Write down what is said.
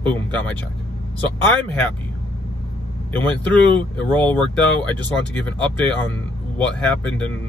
Boom, got my check. So I'm happy. It went through, it all worked out. I just wanted to give an update on what happened and